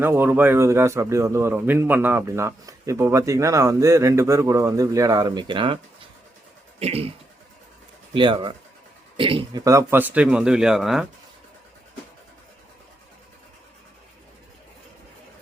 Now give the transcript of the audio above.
1 ரூபாய் 70 காசு அப்படி வந்து வரும் வின் பண்ணா அப்படின்னா. இப்போ பார்த்தீங்கன்னா நான் வந்து 2 பேர் கூட வந்து விளையாட ஆரம்பிக்கிறேன். விளையாடுறேன். இப்போ தான் ஃபஸ்ட் டைம் வந்து விளையாடுறேன்.